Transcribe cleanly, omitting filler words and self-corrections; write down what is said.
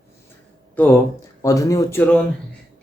তো অধ্বনি উচ্চারণ।